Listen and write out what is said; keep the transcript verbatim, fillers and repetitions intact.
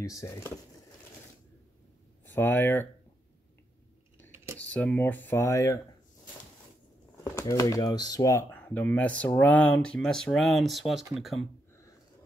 You say. Fire. Some more fire. Here we go. SWAT. Don't mess around. You mess around, SWAT's gonna come.